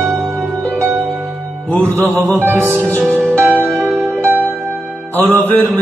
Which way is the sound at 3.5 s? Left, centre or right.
Left.